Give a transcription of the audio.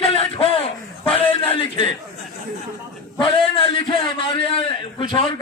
हो, पढ़े ना लिखे, पढ़े ना लिखे। हमारे यहाँ कुछ और।